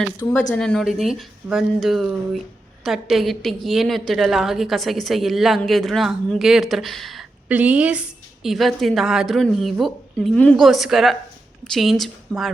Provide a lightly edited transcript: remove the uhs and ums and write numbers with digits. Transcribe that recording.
ನಾನು ತುಂಬ ಜನ ನೋಡಿದ್ದೀನಿ, ಒಂದು ತಟ್ಟೆ ಗಿಟ್ಟೆ ಏನು ಎತ್ತಿಡಲ್ಲ, ಹಾಗೆ ಕಸ ಗಿಸ ಎಲ್ಲ ಹಂಗೆ ಇದ್ರೂ ಹಾಗೆ ಇರ್ತಾರೆ. ಪ್ಲೀಸ್, ಇವತ್ತಿಂದ ಆದರೂ ನೀವು ನಿಮಗೋಸ್ಕರ ಚೇಂಜ್.